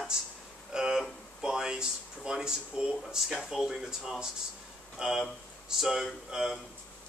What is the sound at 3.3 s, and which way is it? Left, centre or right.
Speech, centre.